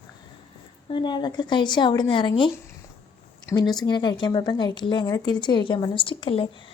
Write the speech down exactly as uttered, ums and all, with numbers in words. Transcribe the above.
അങ്ങനെ അതൊക്കെ കഴിച്ച് അവിടെ നിന്ന് ഇറങ്ങി. മിന്നൂസ് ഇങ്ങനെ കഴിക്കാൻ പോയപ്പം കഴിക്കില്ലേ, അങ്ങനെ തിരിച്ച് കഴിക്കാൻ പറഞ്ഞു. സ്റ്റിക്കല്ലേ.